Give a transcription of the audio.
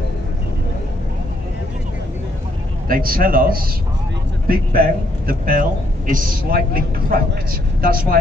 They tell us Big Ben, the bell, is slightly cracked. That's why.